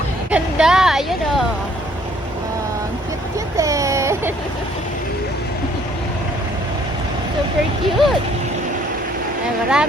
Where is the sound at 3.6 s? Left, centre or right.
Centre.